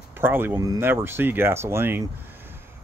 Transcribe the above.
Probably will never see gasoline.